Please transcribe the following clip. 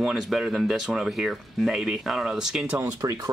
One is better than this one over here, maybe. I don't know. The skin tone is pretty